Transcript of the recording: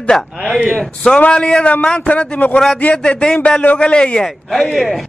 Soomaaliyada maantana dimuquraadiyadda dayn baa looga leeyahay.